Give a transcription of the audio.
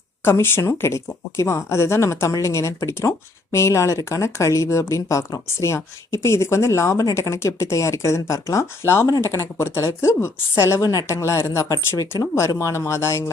கமிஷனும் கிடைக்கும். ஓகேவா? அதுதான் நம்ம தமிழ்ல இங்க என்னன்னு படிக்கிறோம், மேலாளருக்கான கழிவு அப்படின்னு பார்க்குறோம். சரியா? இப்போ இதுக்கு வந்து லாப நட்ட கணக்கு எப்படி தயாரிக்கிறதுன்னு பார்க்கலாம். லாப நட்ட கணக்கு பொறுத்தளவுக்கு செலவு நட்டங்களாக இருந்தால் பற்று வைக்கணும், வருமானம் ஆதாயங்களாக.